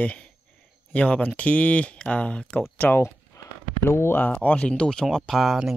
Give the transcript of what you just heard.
Yog vas thib 16 lub 2 hlis ntuj xyoo 2000.